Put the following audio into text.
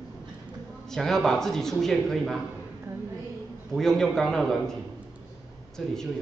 想要把自己出现可以吗？可以。不用用刚那软体，这里就有。